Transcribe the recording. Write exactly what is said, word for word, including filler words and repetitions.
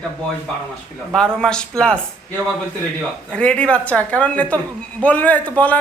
এটা বয়স বারো মাস প্লাস। বারো মাস প্লাস। কেউ আবার বলতে রেডি বাচ্চা। রেডি বাচ্চা, কারণ এ তো বলবে তো বলার।